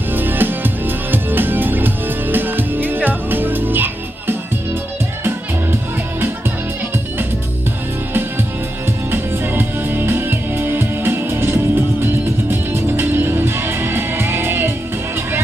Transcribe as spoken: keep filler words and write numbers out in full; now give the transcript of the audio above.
You can go.